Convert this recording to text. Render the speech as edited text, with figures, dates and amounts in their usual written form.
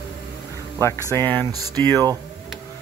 Lexan steel.